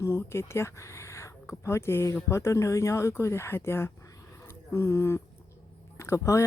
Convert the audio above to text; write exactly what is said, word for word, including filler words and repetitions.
Mua cái thia có phao chị có phao tôi nơi nhỏ ư cô thì hai tia um có phao.